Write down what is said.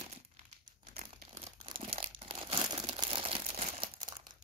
(no speech)